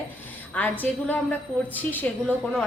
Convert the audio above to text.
আর যেগুলো আমরা করছি সেগুলো কোনো